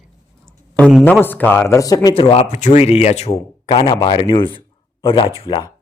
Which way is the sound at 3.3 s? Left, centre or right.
Left.